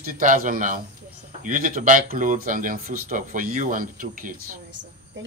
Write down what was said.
50,000 now. Yes, sir. Use it to buy clothes and then food stuff for you and the two kids. All right, sir. Thank